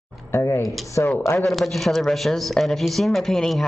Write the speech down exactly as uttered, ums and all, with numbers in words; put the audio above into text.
Okay, so I got a bunch of feather brushes, and if you've seen my painting